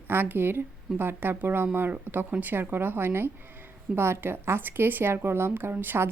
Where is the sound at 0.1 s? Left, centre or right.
Right.